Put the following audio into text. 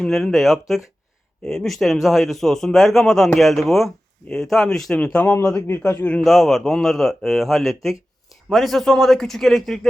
De yaptık. Müşterimize hayırlısı olsun. Bergama'dan geldi bu. Tamir işlemini tamamladık. Birkaç ürün daha vardı. Onları da hallettik. Manisa Soma'da küçük elektrikli